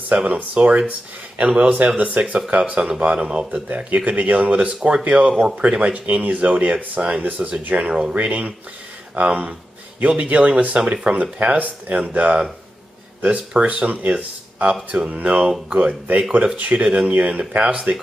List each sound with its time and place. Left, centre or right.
0.1 s speech: right
3.6 s speech: right
6.7 s speech: centre
7.2 s speech: right
7.9 s speech: centre
11.3 s speech: right
13.6 s speech: right